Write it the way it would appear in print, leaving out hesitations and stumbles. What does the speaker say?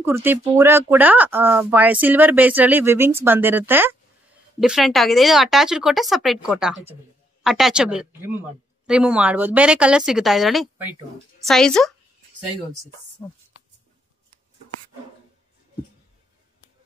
ಕುರ್ತಿ ಪೂರಾ ಕೂಡ silver base ಅಲ್ಲಿ ವಿವಿಂಗ್ಸ್ ಬಂದಿರುತ್ತೆ. ಡಿಫ್ರೆಂಟ್ ಆಗಿದೆ. ಇದು ಅಟ್ಯಾಚ್ಡ್ ಕೋಟ, ಸಪ್ರೇಟ್ ಕೋಟ? ಅಟ್ಯಾಚಬಲ್, ರಿಮೂವ್ ಮಾಡ್ಬೋದು. ಬೇರೆ ಕಲರ್ ಸಿಗುತ್ತಾ ಇದರಲ್ಲಿ? Size? Size.